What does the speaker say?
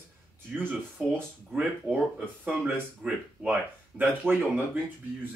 To use a forced grip or a thumbless grip. Why? That way you're not going to be using